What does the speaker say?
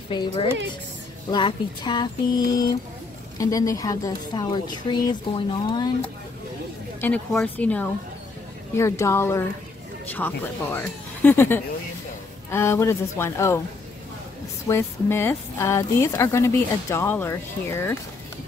Favorite. Laffy Taffy. And then they have the sour trees going on. And of course, you know, your dollar chocolate bar. What is this one? Oh, Swiss Miss. These are going to be $1 here.